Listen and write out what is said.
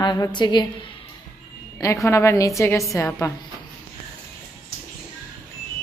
আর হচ্ছে কি এখন আবার নিচে গেছে আপা।